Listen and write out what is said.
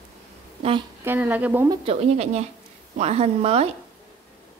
Đây, cây này là cây 4,5 m nha cả nhà. Ngoại hình mới.